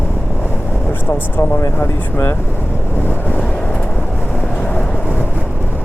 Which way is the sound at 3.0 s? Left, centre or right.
Left.